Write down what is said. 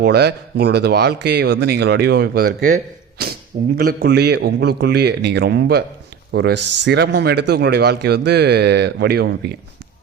போல் உங்களோட வாழ்க்கையை வந்து நீங்கள் வடிவமைப்பதற்கு உங்களுக்குள்ளேயே நீங்கள் ரொம்ப ஒரு சிரமம் எடுத்து உங்களுடைய வாழ்க்கையை வந்து வடிவமைப்பீங்க.